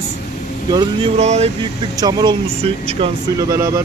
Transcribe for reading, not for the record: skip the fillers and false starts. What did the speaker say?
Gördüğünüz gibi buralar hep yıktık. Çamur olmuş su, çıkan suyla beraber.